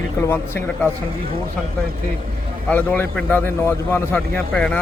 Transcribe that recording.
کلونت سنگھ رکاسن جی، ہور سنگتاں ایتھے آلے دوالے پنڈاں دے نوجوان، ساڈیاں بھیناں۔